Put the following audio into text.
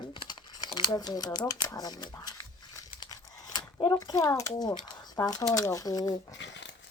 옮겨지도록 바랍니다. 이렇게 하고 나서 여기.